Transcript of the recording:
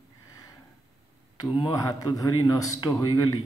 ତୁମ ହାତ ଧରି ନଷ୍ଟ ହୋଇଗଲି।